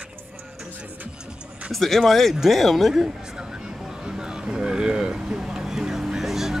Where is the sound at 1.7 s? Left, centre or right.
Centre.